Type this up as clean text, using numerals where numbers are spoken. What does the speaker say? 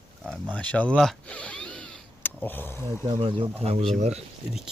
Ay maşallah. Oh. Evet Kamrancığım, bir tane burada var. Dedik.